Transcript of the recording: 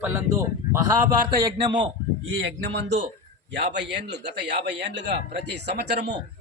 పల్లందు మహాభారత యజ్ఞము. ఈ యజ్ఞమందు 50 ఏండ్లు, గత 50 ఏండ్లుగా ప్రతి సంవత్సరము.